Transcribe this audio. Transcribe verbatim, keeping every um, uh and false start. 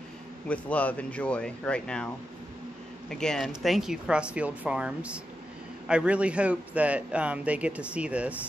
With love and joy right now. Again, thank you, Crossfield Farms. I really hope that um, they get to see this.